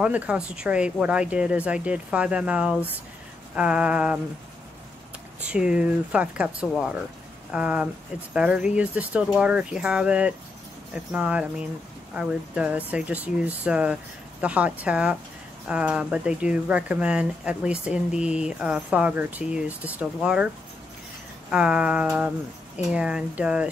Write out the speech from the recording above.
On the concentrate, what I did is I did 5 mLs to 5 cups of water. It's better to use distilled water if you have it. If not, I mean, I would say just use the hot tap. But they do recommend, at least in the fogger, to use distilled water. And